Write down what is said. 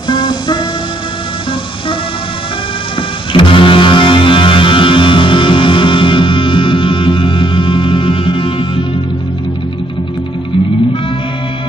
(no speech)